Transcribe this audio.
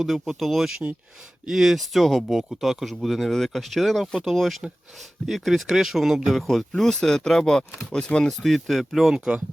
Буде в потолочній. І з цього боку також буде невелика щілина в потолочних. І крізь кришу воно буде виходити. Плюс треба, ось в мене стоїть пленка.